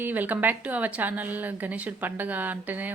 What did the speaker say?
Welcome back to our channel. గణేశుడి పండగ అంటేనే.